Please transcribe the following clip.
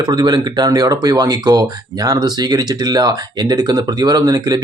പ്രതിഫലം കിട്ടാനുണ്ടെങ്കിൽ അവിടെ പോയി വാങ്ങിക്കോ, ഞാനത് സ്വീകരിച്ചിട്ടില്ല, എന്റെ എടുക്കുന്ന പ്രതിഫലം നിനക്ക്.